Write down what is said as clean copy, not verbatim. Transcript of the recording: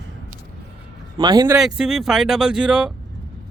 Mahindra XUV 500.